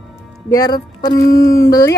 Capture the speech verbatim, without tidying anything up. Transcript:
Biar pembeli.